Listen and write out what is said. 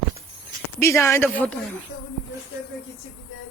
Bir tane de fotoğraf. Bunu göstermek için bir de.